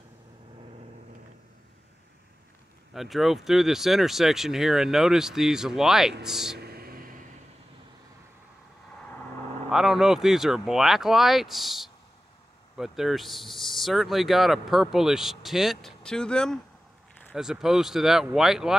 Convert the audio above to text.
I drove through this intersection here and noticed these lights. I don't know if these are black lights, but they're certainly got a purplish tint to them as opposed to that white light.